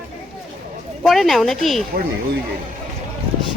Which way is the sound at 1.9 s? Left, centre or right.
Right.